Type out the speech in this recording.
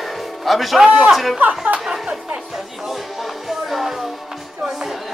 Ah mais j'aurais pu en retirer.